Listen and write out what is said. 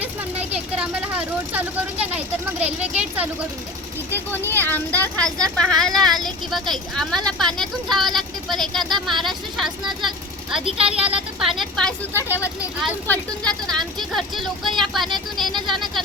तेच म्हणणं आहे की एकतर आम्हाला हा रोड चालू करून द्या, नाहीतर मग रेल्वे गेट चालू करून द्या. इथे कोणी आमदार खासदार पाहायला आले किंवा काही, आम्हाला पाण्यातून जावं लागते. पण एखादा महाराष्ट्र शासनाचा अधिकारी आला तर पाण्यात पाय सुद्धा ठेवत नाही, तिथून पलटून जातो. आणि आमचे घरचे लोक या पाण्यातून येणं जाणं.